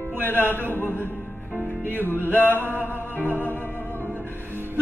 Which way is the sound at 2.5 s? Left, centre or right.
Right.